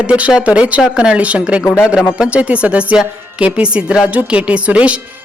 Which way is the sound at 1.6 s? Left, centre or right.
Left.